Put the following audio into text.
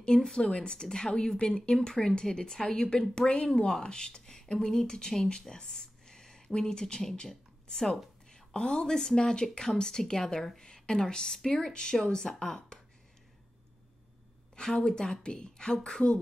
influenced. It's how you've been imprinted. It's how you've been brainwashed. And we need to change this. We need to change it. So all this magic comes together and our spirit shows up. How would that be? How cool